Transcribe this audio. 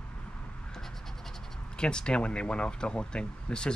Can't stand when they went off the whole thing. This is